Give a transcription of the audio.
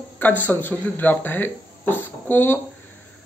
का जो संशोधित ड्राफ्ट है उसको।